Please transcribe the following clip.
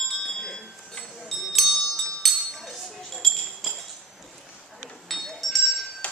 I think red.